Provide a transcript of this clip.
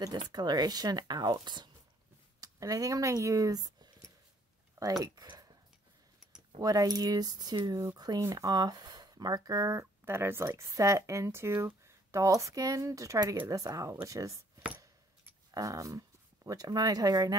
The discoloration out. And I think I'm going to use like what I use to clean off marker that is like set into doll skin to try to get this out, which I'm not going to tell you right now.